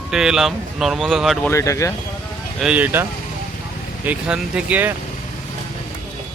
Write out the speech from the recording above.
এলাম, নর্মদা ঘাট বলে এটাকে। এই এটা এখান থেকে।